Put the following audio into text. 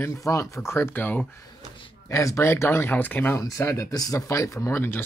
In front for crypto, as Brad Garlinghouse came out and said that this is a fight for more than just